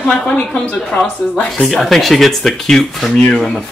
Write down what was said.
My funny comes across as like I think she gets the cute from you and the.